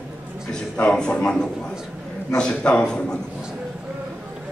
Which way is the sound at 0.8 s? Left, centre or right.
Centre.